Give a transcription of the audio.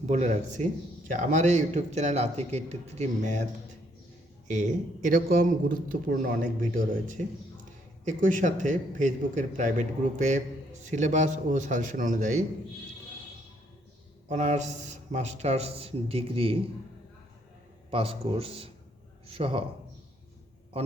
বলে রাখছি যে আমার এই YouTube channel Atik 83 math এ এরকম গুরুত্বপূর্ণ অনেক ভিডিও রয়েছে। একই সাথে ফেসবুকের প্রাইভেট গ্রুপে সিলেবাস ও সাজেশন অনুযায়ী honours, masters degree, pass course সহ।